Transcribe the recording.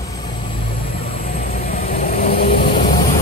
(no speech)